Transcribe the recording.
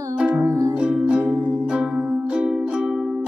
Palende.